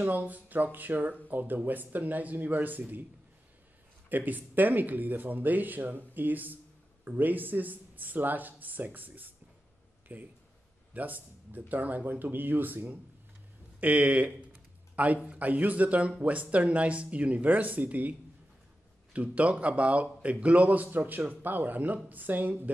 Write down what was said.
Structure of the westernized university, epistemically, the foundation is racist slash sexist. Okay, that's the term I'm going to be using. I use the term westernized university to talk about a global structure of power. I'm not saying the